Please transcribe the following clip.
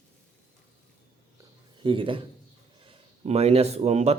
ಹೀಗಿದೆ. -9.